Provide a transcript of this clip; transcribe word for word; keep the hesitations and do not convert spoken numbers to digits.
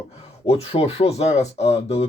От що, що зараз, а далеко.